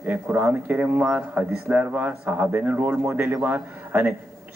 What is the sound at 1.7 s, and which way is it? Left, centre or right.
Speech, right.